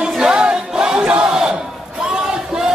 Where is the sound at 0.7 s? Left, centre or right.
Right.